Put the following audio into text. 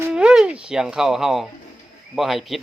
เคียงเข้าเฮา บ่ให้ผิด